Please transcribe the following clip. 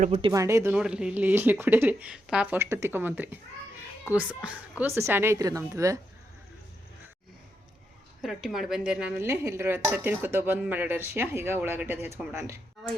ಬುಟ್ಟಿ ಬಾಂಡೆ ಇದು ನೋಡ್ರಿ, ಇಲ್ಲಿ ಇಲ್ಲಿ ಕುಡೀರಿ. ಪಾಪ ಅಷ್ಟು ತಿಕ್ಕೊಂಬಂತ್ರಿ. ಕೂಸು ಕೂಸು ಶಾನೆ ಐತ್ರಿ ನಮ್ದು. ರೊಟ್ಟಿ ಮಾಡಿ ಬಂದೆ ನಾನಲ್ಲಿ. ಇಲ್ಲಿ ತತ್ತಿನ ಕುದ್ದು ಬಂದ್ ಮಾಡ್ಯಾಡ್ರಿಷಿಯ. ಈಗ ಉಳ್ಳಾಗಡ್ಡೆ ಅದು ಹೆಚ್ಕೊಂಬಿಡಾನ್ರಿ.